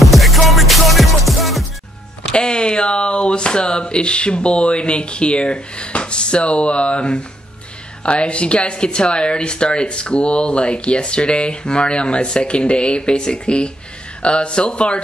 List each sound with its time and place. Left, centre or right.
0.0 s music: centre
2.3 s speech: left